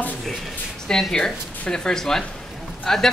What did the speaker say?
Stand here for the first one.